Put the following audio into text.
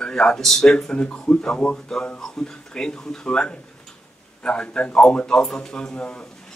Ja, de sfeer vind ik goed. Er wordt goed getraind, goed gewerkt. Ja, ik denk al met al dat we een